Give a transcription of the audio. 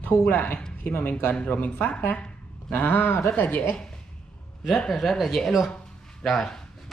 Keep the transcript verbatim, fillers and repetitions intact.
Thu lại khi mà mình cần rồi mình phát ra. Đó, rất là dễ, rất là rất là dễ luôn. Rồi.